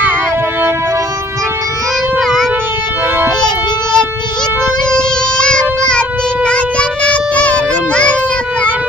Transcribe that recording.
सटले बानी। यही रे टिकुलिया पति न जना के।